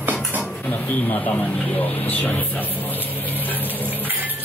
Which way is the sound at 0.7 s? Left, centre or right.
Left.